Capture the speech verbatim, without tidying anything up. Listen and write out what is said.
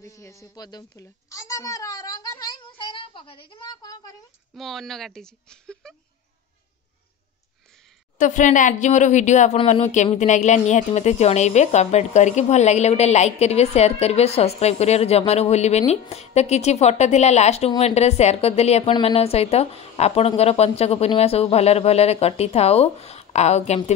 ଦେଖି ଆସିବ ପଦମ ଫୁଲ। ରଙ୍ଗ ନାହିଁ, ମୁଁ ସେଇ ରଙ୍ଗ ପକେଇ ଦେଇଛି, ମୁଁ ଆଉ କଣ କରିବି? ମୋ ଅନ୍ନ କାଟିଛି। ତ ଫ୍ରେଣ୍ଡ, ଆଜି ମୋର ଭିଡ଼ିଓ ଆପଣମାନଙ୍କୁ କେମିତି ଲାଗିଲା ନିହାତି ମୋତେ ଜଣେଇବେ କମେଣ୍ଟ କରିକି। ଭଲ ଲାଗିଲା ଗୋଟେ ଲାଇକ୍ କରିବେ, ସେୟାର କରିବେ, ସବସ୍କ୍ରାଇବ୍ କରିବାର ଜମାରୁ ଭୁଲିବେନି। ତ କିଛି ଫଟୋ ଥିଲା, ଲାଷ୍ଟ ମୋମେଣ୍ଟରେ ସେୟାର କରିଦେଲି ଆପଣମାନଙ୍କ ସହିତ। ଆପଣଙ୍କର ପଞ୍ଚକ ପୂର୍ଣ୍ଣିମା ସବୁ ଭଲରେ ଭଲରେ କଟିଥାଉ। ଆଉ କେମିତି।